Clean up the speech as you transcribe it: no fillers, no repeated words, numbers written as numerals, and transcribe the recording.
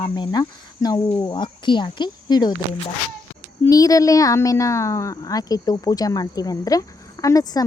ಆಮೆನ ನಾವು ಅಕ್ಕಿ ಹಾಕಿ ಇಡೋದ್ರಿಂದ. ನೀರಲ್ಲೇ ಆಮೆನ ಹಾಕಿಟ್ಟು ಪೂಜೆ ಮಾಡ್ತೀವಿ ಅಂದರೆ ಅನ್ನದ.